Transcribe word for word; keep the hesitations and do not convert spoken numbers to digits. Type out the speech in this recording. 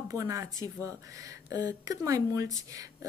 Abonați-vă cât mai mulți.